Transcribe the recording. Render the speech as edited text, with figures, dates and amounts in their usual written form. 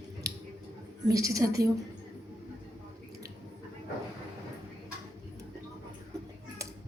মিষ্টি জাতীয়।